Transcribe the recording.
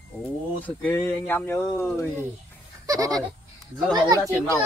Ồ, sực kê anh em ơi. Rồi, dưa hấu đã chuyển màu.